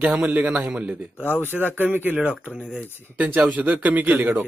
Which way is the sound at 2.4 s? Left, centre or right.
Right.